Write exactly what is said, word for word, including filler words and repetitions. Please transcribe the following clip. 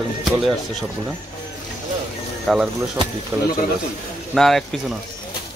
চলে আসছে সবগুলো, কালারগুলো সব ডিপ কালার চলে আসছে। না, এক পিছু না।